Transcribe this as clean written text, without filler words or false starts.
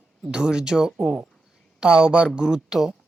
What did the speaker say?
ধৈর্য ও তাওবার গুরুত্ব।